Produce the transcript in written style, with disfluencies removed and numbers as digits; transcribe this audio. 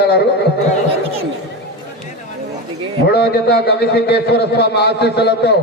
మూడవ జత గవిసిద్ధేశ్వర స్వామి ఆశీస్సులతో.